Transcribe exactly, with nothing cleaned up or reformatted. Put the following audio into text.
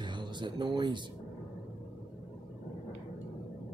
The hell is that noise?